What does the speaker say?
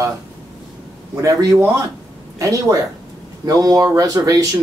Whenever you want, anywhere. No more reservation.